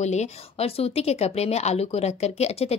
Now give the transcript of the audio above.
लें और सूती के कपड़े में आलू को रख करके अच्छे तरीके।